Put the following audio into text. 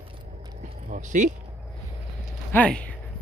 Oh, see? Hi.